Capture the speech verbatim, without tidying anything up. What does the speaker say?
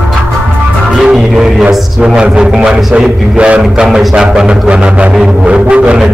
Hii ni hilarious sio manze, kumaanisha hii P V yao ni kama ishapanda tu another level. Hebu tuone.